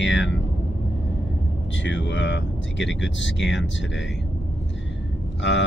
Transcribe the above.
To get a good scan today.